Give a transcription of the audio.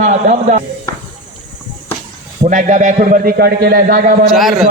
दमदार. पुन्हा एकदा बॅकफूट वरती कट केलाय, जागा बनवली. 4.